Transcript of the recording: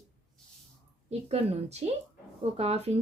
ఇక్కడ నుంచి ఒక హాఫ్ ఇంచ్.